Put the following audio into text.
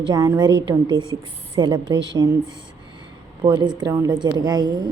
జనవరి 26 celebrations police గ్రౌండ్లో జరిగాయి.